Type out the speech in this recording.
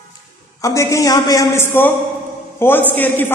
अब देखें यहाँ पे हम इसको होल स्क्वायर की।